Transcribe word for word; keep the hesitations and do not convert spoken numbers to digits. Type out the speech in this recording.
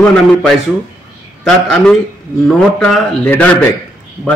আমি পাইছোঁ, তাত আমি নটা লেডাৰ বেগ। বা।